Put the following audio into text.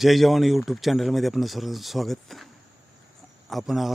जय जवान यूट्यूब चॅनलमध्ये आपण सर्व स्वागत. आपण.